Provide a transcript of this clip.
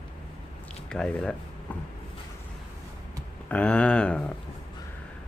ไกลไปแล้ว